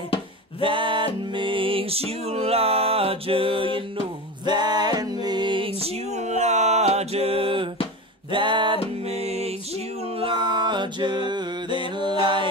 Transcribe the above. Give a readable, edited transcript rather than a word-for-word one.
That makes you larger, you know, that makes you larger. That makes you larger than life.